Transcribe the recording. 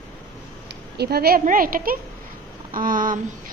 এভাবে আমরা এটাকে।